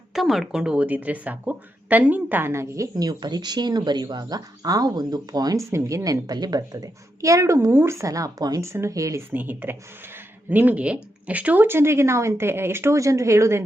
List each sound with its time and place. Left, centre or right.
0.1 s a woman's voice: centre; by 2.5 s right
2.5 s speech: right
2.9 s speech: right
5.5 s speech: right
6.2 s a woman's voice: right
8.6 s speech: right
9.3 s a woman's voice: right